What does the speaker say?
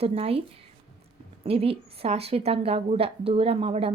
ఇవి శాశ్వతంగా కూడా దూరం అవడం.